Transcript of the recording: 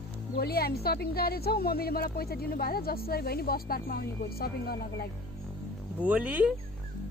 भोलि हामी सपिङ जाँदैछौँ, मम्मीले मलाई पैसा दिनुभएको छ, जसरी भए नि बस पार्कमा आउने भोलि सपिङ गर्नको लागि। भोलि?